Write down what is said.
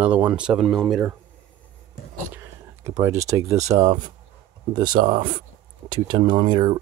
Another one, 7 millimeter. Could probably just take this off, two 10 millimeter.